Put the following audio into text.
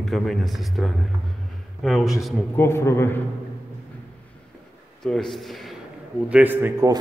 Kamenja sa strane. Evo, ušli smo u kofrove, to jest u desni.